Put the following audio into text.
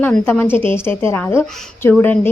అంత మంచి టేస్ట్ అయితే రాదు. చూడండి.